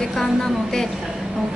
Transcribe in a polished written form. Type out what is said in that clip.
時間なので。